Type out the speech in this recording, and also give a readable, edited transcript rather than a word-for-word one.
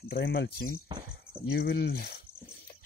dry mulching, you will